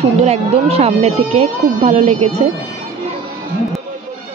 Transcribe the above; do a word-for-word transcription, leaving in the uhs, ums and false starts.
সুন্দর, একদম সামনে থেকে খুব ভালো লেগেছে।